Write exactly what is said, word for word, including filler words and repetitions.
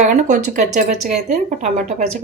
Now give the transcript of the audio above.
కాకుండా కొంచెం కచ్చాపచ్చిగా అయితే ఒక టమాటా పచ్చడి.